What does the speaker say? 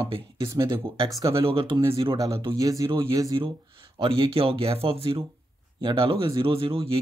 पे इसमें देखो x का वैल्यू अगर तुमने 0 डाला तो ये 0, ये 0 और ये क्या हो गया f of 0, या डालोगे 0 0, ये।